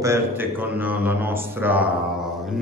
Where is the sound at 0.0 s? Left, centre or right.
Centre.